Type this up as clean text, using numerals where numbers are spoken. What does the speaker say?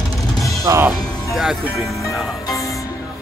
Oh, that would be nuts.